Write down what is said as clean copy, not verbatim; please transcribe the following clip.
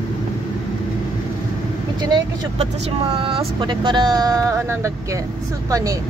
道の駅出発します。これからなんだっけ、スーパーに。